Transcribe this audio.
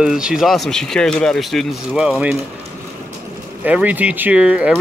She's awesome. She cares about her students as well. I mean, every teacher,